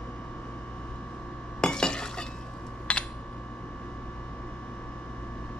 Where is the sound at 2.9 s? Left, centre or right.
Left.